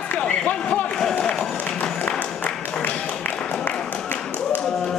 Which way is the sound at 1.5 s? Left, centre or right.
Left.